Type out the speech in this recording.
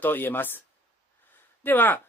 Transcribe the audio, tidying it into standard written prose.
と言えます。では、